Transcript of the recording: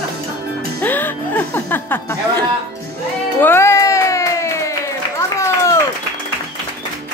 Et voilà. Ouais, bravo.